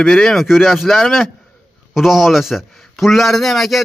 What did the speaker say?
Beraymi? Ko'ryapsizlarmi? Xudo xolasa. Pullarini ham aka.